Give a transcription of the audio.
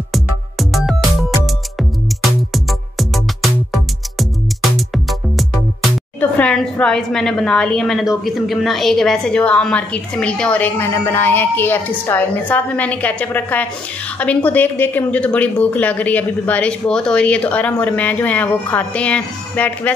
तो friends fries मैंने बना लिए, मैंने दो किस्म के बनाए, एक वैसे जो आम मार्केट से मिलते हैं और एक मैंने बनाए हैं KFC style में। साथ में मैंने केचप रखा है। अब इनको देख देख के मुझे तो बड़ी भूख लग रही है, अभी भी बारिश बहुत हो रही है, तो अरम और मैं जो है वो खाते हैं बैठ के।